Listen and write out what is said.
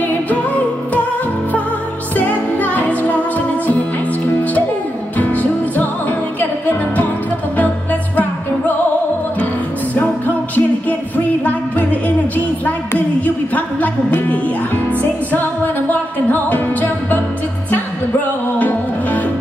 Break that fire, set night Ice cream chillin', chillin', ice cream chillin'. Shoes on, get up in the morning, cup of milk, let's rock and roll. Snow cone chillin', getting free like Willie in the jeans like Billy, you be popping like a wheelie. Sing song when I'm walking home, jump up to the top of the roll.